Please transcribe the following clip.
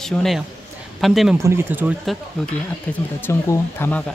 시원해요. 밤 되면 분위기 더 좋을 듯. 여기 앞에 전부 다 전구 다마가.